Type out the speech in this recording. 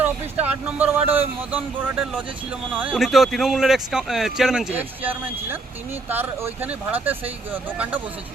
অফিসটা 8 নম্বর ওয়ার্ড ওই মদন বোরাটের লজে ছিল মনে হয়। উনি তো তৃণমূলের এক্স চেয়ারম্যান ছিলেন। এক্স চেয়ারম্যান ছিলেন তিনি, তার ওইখানে ভাড়াতে সেই দোকানটা বসেছিল।